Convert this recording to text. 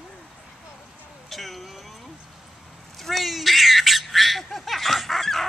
2, 3.